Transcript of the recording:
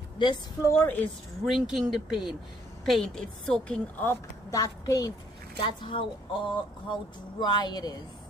This floor is drinking the paint. It's soaking up that paint. That's how dry it is.